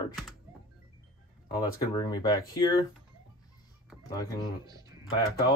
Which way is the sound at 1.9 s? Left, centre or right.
Centre.